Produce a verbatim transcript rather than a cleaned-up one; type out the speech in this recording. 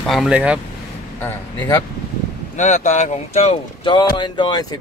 ตามเลยครับ อ่า นี่ครับ หน้าตาของเจ้าจอ Android.